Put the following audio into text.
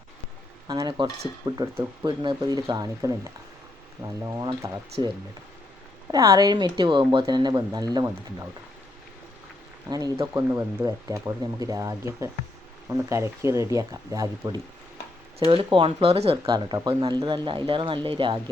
അങ്ങനെ കുറച്ച് ഉപ്പിട്ട് കൊടുത്ത്, ഉപ്പിടുന്നത് ഇപ്പോൾ ഇതിൽ കാണിക്കണില്ല. നല്ലോണം തിളച്ച് വരുന്നുണ്ട് കേട്ടോ. ഒരു 6-7 മിനിറ്റ് പോകുമ്പോൾ തന്നെ നല്ല വെന്തിട്ടുണ്ടാവും കേട്ടോ. അങ്ങനെ ഇതൊക്കെ ഒന്ന് വെന്ത് വരട്ടെ. അപ്പോൾ നമുക്ക് രാഗിയൊക്കെ ഒന്ന് കലക്കി റെഡിയാക്കാം. രാഗിപ്പൊടി ചിലവർ കോൺഫ്ലവർ ചേർക്കാറുണ്ട് കേട്ടോ. അപ്പോൾ അത് നല്ലതല്ല, അതിലേറെ നല്ല രാഗി.